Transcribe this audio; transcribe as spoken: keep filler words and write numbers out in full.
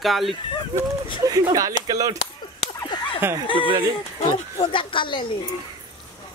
Kali Kali clot पूजा जी। पूजा कर लेली।